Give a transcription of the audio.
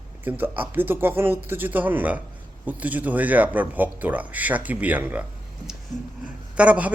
কিন্তু আপনি তো কখনো উত্তেজিত হন না, উত্তেজিত হয়ে যায় আপনার ভক্তরা, সাকিবিয়ানরা। তারা ভাবে।